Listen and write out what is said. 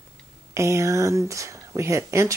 And we hit enter.